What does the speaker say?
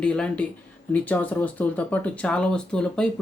ఇలాంటి నిత్యావసర వస్తువులతో పాటు చాలా వస్తువులపై.